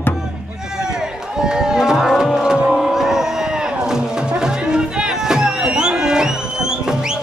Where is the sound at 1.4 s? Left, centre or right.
Centre.